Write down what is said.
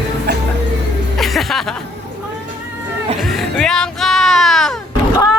Bianca!